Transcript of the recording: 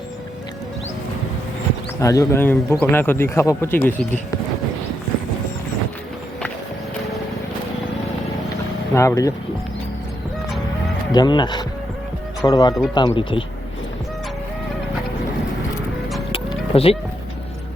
આ જો ગાય ભૂકો નાખો, દીખાવા પહોંચી ગઈ સીધી. ના, આપણે જો જમના છોડવાટ ઉતામળી થઈ પછી.